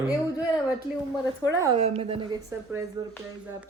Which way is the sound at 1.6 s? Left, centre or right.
Right.